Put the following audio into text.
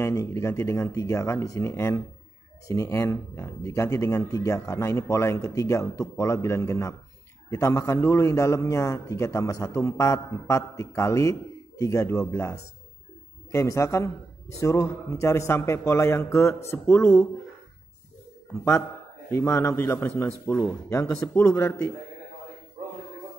Ini diganti dengan 3 kan, di sini n, sini n, ya, diganti dengan 3 karena ini pola yang ketiga untuk pola bilangan genap. Ditambahkan dulu yang dalamnya, 3 tambah 1 4, 4 dikali 3 12. Oke, misalkan suruh mencari sampai pola yang ke-10, 4, 5, 6, 7, 8, 9, 10. Yang ke-10 berarti.